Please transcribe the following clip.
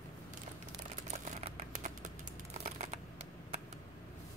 (no speech)